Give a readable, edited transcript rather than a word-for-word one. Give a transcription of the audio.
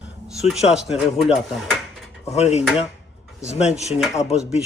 Сучасний регулятор горіння, зменшення або збільшення.